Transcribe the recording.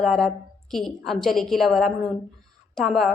दारात की आमच्या लेकीला वरा म्हणून थांबा.